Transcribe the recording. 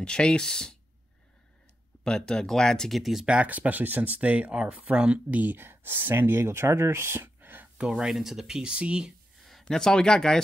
Chase. But glad to get these back, especially since they are from the San Diego Chargers. Go right into the PC. And that's all we got, guys.